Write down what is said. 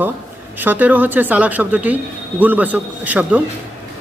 17 হচ্ছে চালাক শব্দটি গুণবাচক শব্দ।